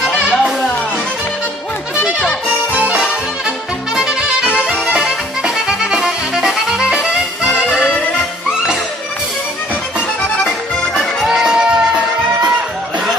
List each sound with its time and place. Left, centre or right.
0.2 s music: right
2.7 s music: right
3.4 s music: centre
10.9 s music: centre